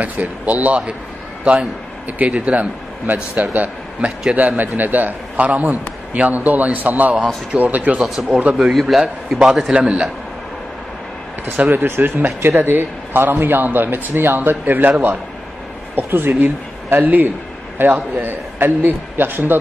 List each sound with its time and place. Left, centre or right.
0.0 s a man's voice: right
8.7 s a man's voice: centre
9.8 s a man's voice: centre
11.4 s a man's voice: right